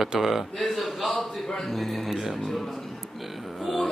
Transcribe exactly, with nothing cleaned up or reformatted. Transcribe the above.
Которая